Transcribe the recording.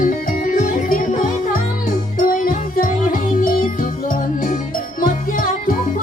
รวยศีลรวยธรรมรวยน้ำใจให้มีสุขล้น หมดยากทุก